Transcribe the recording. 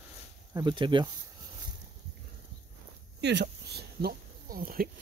はい、ぶっちゃいくよ。よいしょ。せーの。はい。